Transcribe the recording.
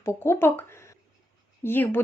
Покупок. Їх буде.